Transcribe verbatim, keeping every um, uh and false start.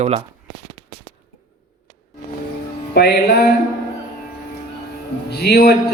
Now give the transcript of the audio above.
ठेवला. पहिला जीव.